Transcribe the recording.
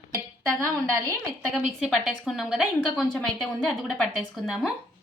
మెత్తగా ఉండాలి. మెత్తగా మిక్సీ పట్టేసుకున్నాం కదా, ఇంకా కొంచెం అయితే ఉంది, అది కూడా పట్టేసుకుందాము.